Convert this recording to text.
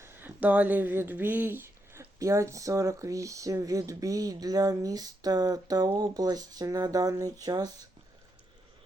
Далі відбій 5:48. Відбій для міста та області на даний час.